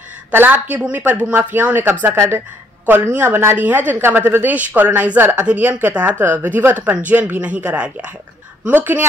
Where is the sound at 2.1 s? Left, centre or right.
Right.